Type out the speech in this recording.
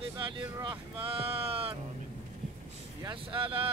Rahman. Yes'ele.